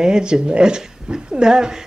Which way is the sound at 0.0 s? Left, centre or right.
Centre.